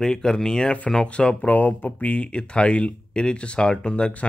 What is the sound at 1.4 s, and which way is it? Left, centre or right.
Speech, left.